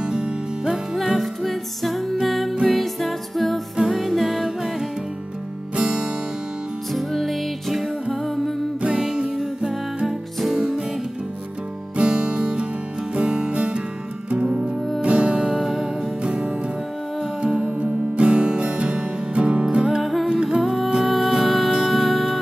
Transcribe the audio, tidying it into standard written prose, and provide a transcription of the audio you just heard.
But left with some memories that will find their way to lead you home and bring you back to me. Oh, come home.